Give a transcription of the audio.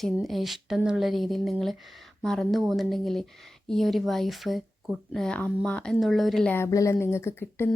ഇഷ്ടം എന്നുള്ള രീതിയിൽ നിങ്ങൾ മറന്നു പോകുന്നുണ്ടെങ്കിൽ ഈ ഒരു വൈഫ്, അമ്മ എന്നുള്ള ഒരു ലേബിളെല്ലാം നിങ്ങൾക്ക് കിട്ടുന്ന.